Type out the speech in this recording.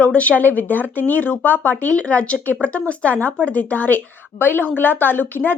ಪ್ರೌಢಶಾಲೆ ವಿದ್ಯಾರ್ಥಿನಿ ರೂಪಾ ಪಾಟೀಲ್ ರಾಜ್ಯಕ್ಕೆ ಪ್ರಥಮ ಸ್ಥಾನ ಪಡೆದಿದ್ದಾರೆ. ಬೈಲಹೊಂಗಲ ತಾಲೂಕಿನ.